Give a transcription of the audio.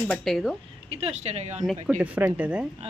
ಬಟ್ಟೆ ಇದು? ಇದು ಅಷ್ಟೇ, ರಯಾನ್. ನೆಕ್ ಡಿಫ್ರೆಂಟ್ ಇದೆ.